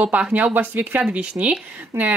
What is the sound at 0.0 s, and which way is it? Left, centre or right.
Speech, right.